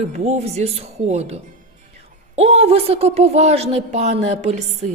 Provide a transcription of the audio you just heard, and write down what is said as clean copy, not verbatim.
Прибув зі сходу. О, високоповажний пане апельсин!